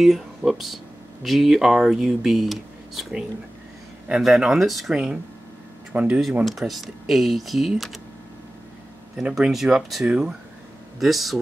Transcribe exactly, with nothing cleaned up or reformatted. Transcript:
Whoops, G R U B screen. And then on this screen, what you want to do is you want to press the A key. Then it brings you up to this.